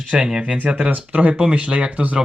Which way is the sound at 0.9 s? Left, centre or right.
Right.